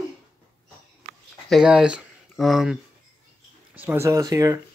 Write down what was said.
Hey guys, it's Marcellus here.